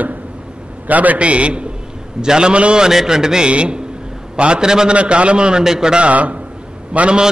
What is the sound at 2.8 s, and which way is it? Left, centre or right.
Speech, centre.